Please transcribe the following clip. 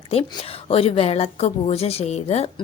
ഒരു വിളക്ക് പൂജ ചെയ്ത്.